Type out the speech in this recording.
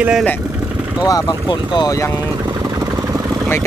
เลยแหละ เพราะว่าบางคนก็ยัง ไม่